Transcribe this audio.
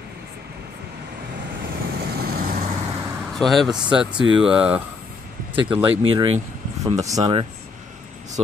So I have it set to take the light metering from the center. So